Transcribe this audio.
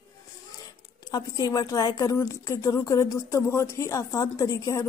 आप इसे एक बार ट्राई ज़रूर करें दोस्तों, बहुत ही आसान तरीका है।